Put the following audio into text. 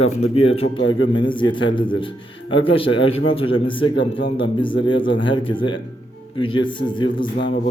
Etrafında bir yere toprağa gömmeniz yeterlidir. Arkadaşlar, Ercüment Hocam Instagram kanalından bizlere yazan herkese ücretsiz yıldızname.